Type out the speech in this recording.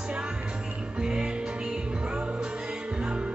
Shiny penny rolling up.